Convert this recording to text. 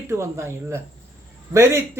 வந்தான் இல்லை, வெறி.